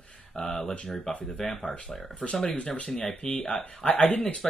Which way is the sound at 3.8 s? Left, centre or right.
Centre.